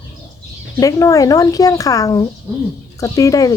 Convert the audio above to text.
เด็กน้อยนอนเคียงข้าง ก็ตีได้